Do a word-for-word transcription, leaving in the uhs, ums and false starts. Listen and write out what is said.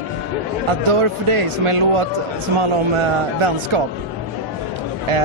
Att dör för dig som är en låt som handlar om eh, vänskap.